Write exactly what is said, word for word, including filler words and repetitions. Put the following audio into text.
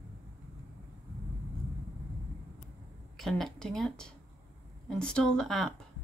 Connecting it, install the app.